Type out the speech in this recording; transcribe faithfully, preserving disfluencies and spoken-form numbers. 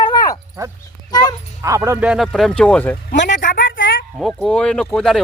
આપણે બેને પ્રેમ ચેવો છે? મને ખબર છે. હું કોઈનો કોઈ દાડે.